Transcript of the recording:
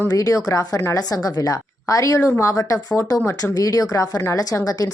Videographer நலசங்க விழா. அரியலூர் மாவட்ட photo மற்றும் வீடியோகிராஃபர் நலச்சங்கத்தின்.